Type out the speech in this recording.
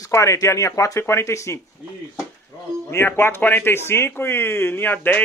40 e a linha 4 foi 45. Isso. Pronto. Linha 4, 45 e linha 10.